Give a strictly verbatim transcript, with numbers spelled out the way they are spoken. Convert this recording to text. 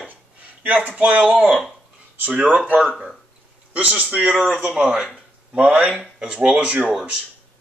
You have to play along, so you're a partner. This is theater of the mind, mine as well as yours.